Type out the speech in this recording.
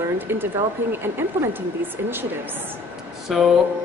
Learned in developing and implementing these initiatives? So